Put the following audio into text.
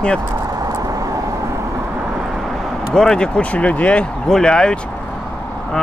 Нет. В городе куча людей гуляют.